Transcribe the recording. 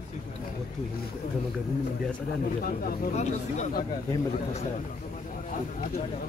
ወጥቶ ይህን እግረ መንገዱንም እንዲያጸዳ ነገር ነው። ይህን መልዕክት አስተላልፍ።